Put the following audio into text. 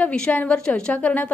विषयांवर चर्चा करण्यात.